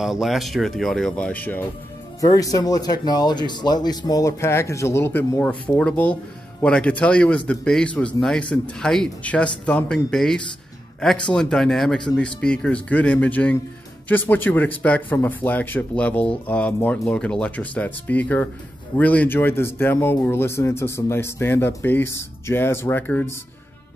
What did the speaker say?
Last year at the Audiovie show. Very similar technology, slightly smaller package, a little bit more affordable. What I could tell you is the bass was nice and tight, chest thumping bass, excellent dynamics in these speakers, good imaging, just what you would expect from a flagship level Martin Logan Electrostat speaker. Really enjoyed this demo. We were listening to some nice stand-up bass, jazz records.